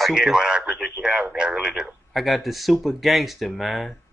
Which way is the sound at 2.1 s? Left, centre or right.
Centre.